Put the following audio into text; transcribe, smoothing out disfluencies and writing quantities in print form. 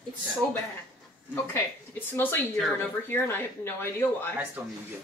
It's so bad. Okay, it smells like urine over here and I have no idea why. I still need to get.